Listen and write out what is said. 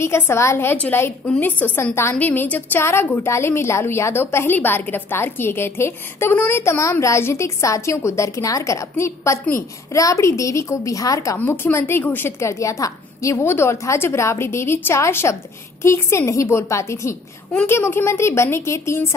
का सवाल है, जुलाई 1997 में जब चारा घोटाले में लालू यादव पहली बार गिरफ्तार किए गए थे, तब उन्होंने तमाम राजनीतिक साथियों को दरकिनार कर अपनी पत्नी राबड़ी देवी को बिहार का मुख्यमंत्री घोषित कर दिया था। ये वो दौर था जब राबड़ी देवी चार शब्द ठीक से नहीं बोल पाती थी। उनके मुख्यमंत्री बनने के 3